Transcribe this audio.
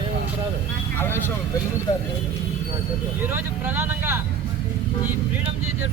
ఆవేశం వెలుగుతారు. ఈరోజు ప్రధానంగా ఈ ఫ్రీడమ్ డే.